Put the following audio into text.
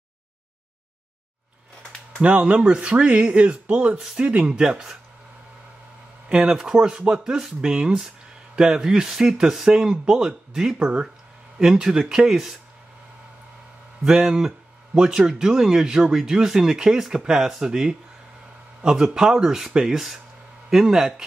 Now, number three is bullet seating depth. And of course, what this means that if you seat the same bullet deeper into the case, then what you're doing is you're reducing the case capacity of the powder space in that